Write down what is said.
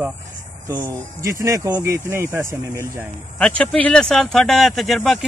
तो जितने कहोगे इतने ही पैसे हमें मिल जाएंगे। अच्छा, पिछले साल थोड़ा तजर्बा।